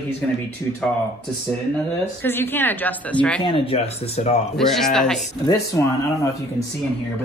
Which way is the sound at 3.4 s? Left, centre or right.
Centre.